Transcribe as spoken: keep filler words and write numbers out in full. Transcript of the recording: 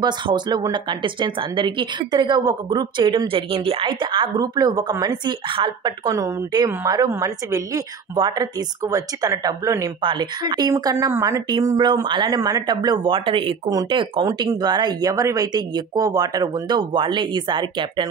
Boss house లో ఉన్న contestants అందరికీ ఇద్దరుగా ఒక గ్రూప్ చేయడం జరిగింది. అయితే ఆ గ్రూప్ లో ఒక మనిషి హాల్ పట్టుకొని ఉంటే మరో మనిషి వెళ్ళి వాటర్ తీసుకువచ్చి తన టబ్ లో నింపాలి. టీం కన్నా మన టీంలో అలానే మన టబ్ లో వాటర్ ఎక్కువ ఉంటే కౌంటింగ్ ద్వారా ఎవరివైతే ఎక్కువ వాటర్ ఉందో వాళ్ళే ఈసారి కెప్టెన్.